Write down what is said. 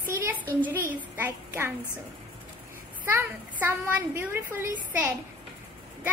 Serious injuries like cancer. Someone beautifully said.